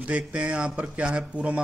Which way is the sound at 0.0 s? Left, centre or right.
Centre.